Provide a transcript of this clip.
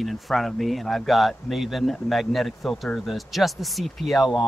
In front of me, and I've got Maven, the magnetic filter, just the CPL